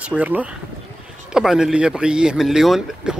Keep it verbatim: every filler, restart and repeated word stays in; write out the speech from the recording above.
تصويرنا. طبعا اللي يبغيه من ليون.